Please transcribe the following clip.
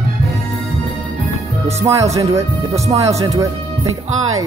Those smiles into it. Get those smiles into it. Think eyes.